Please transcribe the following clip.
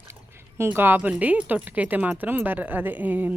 గాబండి తొట్టుకైతే మాత్రం అదే.